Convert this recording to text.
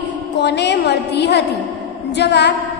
કોને મળતી હતી? જવાબ.